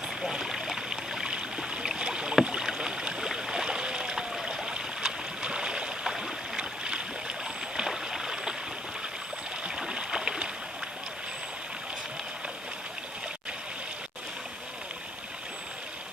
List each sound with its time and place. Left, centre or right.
0.3 s a sound: centre
2.0 s rowboat: right
2.4 s boat: centre
4.5 s stream: right
6.5 s boat: right
9.8 s a sound: centre